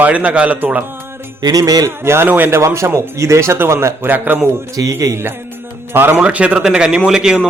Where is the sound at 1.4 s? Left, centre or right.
Right.